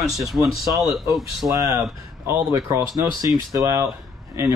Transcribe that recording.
It's just one solid oak slab all the way across, no seams throughout. And